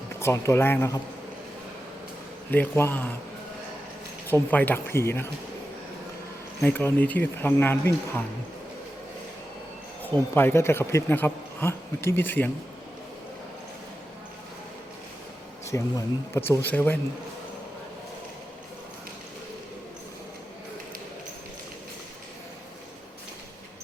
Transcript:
อุปกรณ์ตัวแรกนะครับ เรียกว่าโคมไฟดักผีนะครับ ในกรณีที่พลังงานวิ่งผ่าน โคมไฟก็จะกระพริบนะครับฮะเมื่อกี้มีเสียง เหมือนประตูเซเว่น